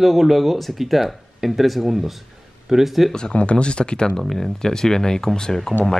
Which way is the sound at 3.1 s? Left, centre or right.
Left.